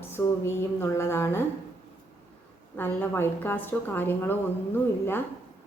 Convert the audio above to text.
Absorb ചെയ്യും എന്നുള്ളതാണ്. നല്ല വൈറ്റ് കാസ്റ്റോ കാര്യങ്ങളോ ഒന്നുമില്ല.